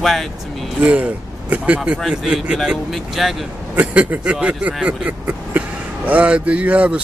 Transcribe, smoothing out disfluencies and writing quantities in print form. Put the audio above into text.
Swag to me. You know? My friends, they'd be like, oh, Mick Jagger. So I just ran with it. All right, there you have it.